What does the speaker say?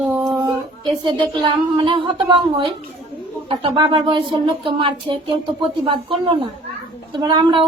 তো এসে দেখলাম মানে হতভম্ব হই, একটা বাবার বয়সের লোককে মারছে, কেউ তো প্রতিবাদ করলো না। তারপরে আমরা।